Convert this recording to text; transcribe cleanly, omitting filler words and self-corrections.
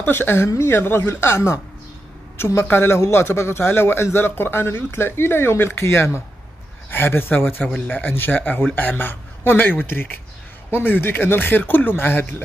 عطاش أهمية للرجل الأعمى. ثم قال له الله تبارك وتعالى: وأنزل قرآنا يتلى إلى يوم القيامة. عبس وتولى أن جاءه الأعمى وما يدريك، وما يدريك أن الخير كله مع هذا.